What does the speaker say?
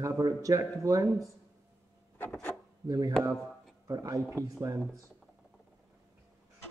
We have our objective lens, and then we have our eyepiece lens.